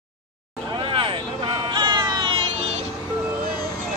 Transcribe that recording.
All right, bye-bye. Bye.